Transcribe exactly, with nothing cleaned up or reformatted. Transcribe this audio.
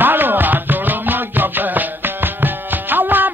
Àrò àtòrò mọ́jọ bẹ́ẹ̀. Àwọn.